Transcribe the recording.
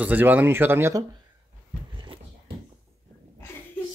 За диваном ничего там нету?